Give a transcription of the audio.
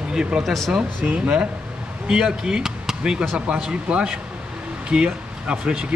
De proteção, Sim. Né? E aqui vem com essa parte de plástico, que a frente aqui.